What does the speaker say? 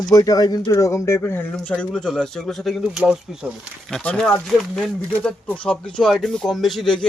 90 টাকায় কিন্তু এরকম টাইপের হ্যান্ডলুম শাড়িগুলো চলে আসছে। এগুলোর সাথে কিন্তু ব্লাউজ পিস হবে। মানে আজকের মেন ভিডিওতে তো সবকিছু আইটেমই কম বেশি দেখিয়ে।